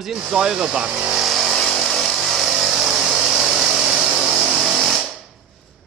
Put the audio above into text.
Sind Säurebad.